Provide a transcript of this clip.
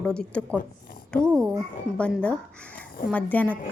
ಕೊಡೋದಿತ್ತು, ಕೊಟ್ಟು ಬಂದು ಮಧ್ಯಾಹ್ನಕ್ಕೆ.